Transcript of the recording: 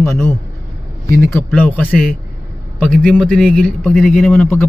Ano, yung nagka-plow kasi pag hindi mo tinigil, pag tinigil naman ng pagka